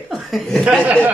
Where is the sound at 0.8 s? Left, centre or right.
Right.